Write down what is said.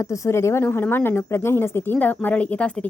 ಮತ್ತು ಸೂರ್ಯದೇವನು ಹನುಮಾನನನ್ನು ಪ್ರಜ್ಞಾಹೀನ ಸ್ಥಿತಿಯಿಂದ ಮರಳಿ ಯಥಾಸ್ಥಿತಿ.